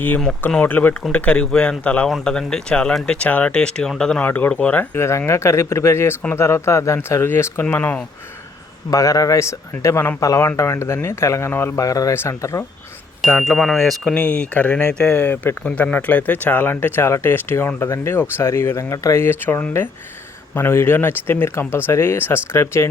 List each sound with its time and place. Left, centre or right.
0.6 s speech: left
4.2 s speech: centre
4.9 s speech: left
8.9 s speech: left
11.8 s speech: left
12.1 s speech: left
13.4 s speech: centre
14.1 s speech: centre; by 19.2 s left
19.2 s speech: left